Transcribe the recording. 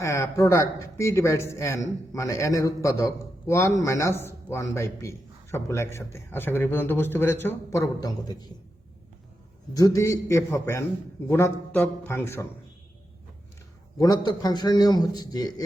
Product P divides N, মানে N এর উৎপাদক 1 minus 1 by P, সবগুলো একসাথে। আশা করি এই পর্যন্ত বুঝতে পেরেছো। পরবর্তী অঙ্ক দেখি। যদি F of N গুণাত্মক ফাংশন, গুণাত্মক ফাংশনের নিয়ম হচ্ছে যে